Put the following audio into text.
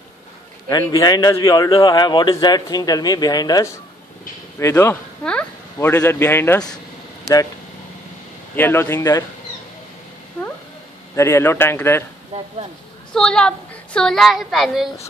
And behind us we also have, what is that thing? Tell me, behind us. Vedo? Huh? What is that behind us? That yellow thing there? Huh? That yellow tank there? That one. Solar panel.